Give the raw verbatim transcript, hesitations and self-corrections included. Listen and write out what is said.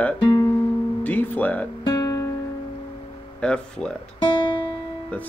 D flat, F flat. That's